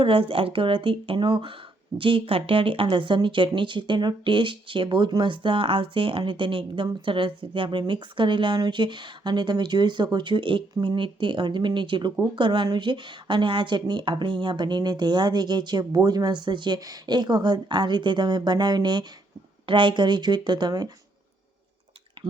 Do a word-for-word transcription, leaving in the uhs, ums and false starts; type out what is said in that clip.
રસ એડ કરવાથી એનો જે કાઠિયાવાડી આ લસણની ચટણી છે તેનો ટેસ્ટ છે બહુ જ મસ્ત આવશે અને તેને એકદમ સરસ રીતે આપણે મિક્સ કરી લેવાનું છે. અને તમે જોઈ શકો છો, એક મિનિટથી અડધી મિનિટ જેટલું કૂક કરવાનું છે અને આ ચટણી આપણે અહીંયા બનીને તૈયાર થઈ ગઈ છે. બહુ જ મસ્ત છે. એક વખત આ રીતે તમે બનાવીને ટ્રાય કરી જોઈ તો તમે.